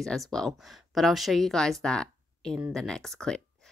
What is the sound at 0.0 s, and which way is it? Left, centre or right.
A woman's voice, centre.